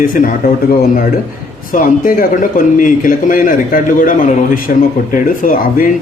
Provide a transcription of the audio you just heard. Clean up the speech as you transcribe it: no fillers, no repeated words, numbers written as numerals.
చేసి నాట్అవుట్గా ఉన్నాడు. సో అంతేకాకుండా కొన్ని కీలకమైన రికార్డులు కూడా మన రోహిత్ శర్మ కొట్టాడు. సో.